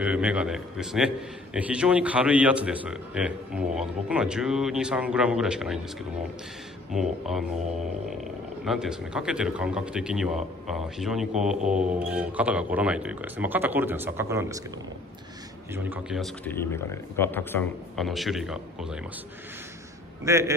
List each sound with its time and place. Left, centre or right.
0.0 s a man's voice: centre
7.0 s a man's voice: centre
8.6 s a man's voice: centre
11.6 s mantra: right
11.9 s a man's voice: centre
15.7 s a man's voice: centre
20.2 s speech: centre